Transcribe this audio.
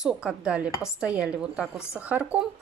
Сок отдали, постояли вот так вот с сахарком.